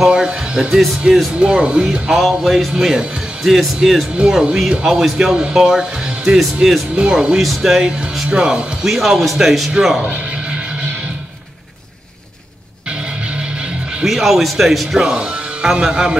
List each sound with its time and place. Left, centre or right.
0.0 s speech: centre
1.4 s speech: centre
2.0 s speech: centre
6.3 s speech: centre
7.0 s speech: centre
8.3 s speech: centre
8.8 s speech: centre
13.3 s music: centre
14.0 s speech: centre
15.1 s speech: centre